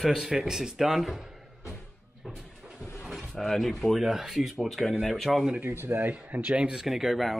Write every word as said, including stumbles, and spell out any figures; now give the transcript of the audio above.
First fix is done. Uh, new boiler, fuse board's going in there, which I'm gonna do today, and James is gonna go round.